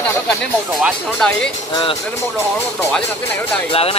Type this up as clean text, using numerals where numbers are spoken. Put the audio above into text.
Nó gần đến màu đỏ thì nó đầy ấy. Lên màu đỏ, nó màu đỏ thì là cái này nó đầy. Là cái này.